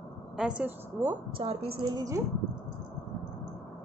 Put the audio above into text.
ऐसे वो 4 पीस ले लीजिए।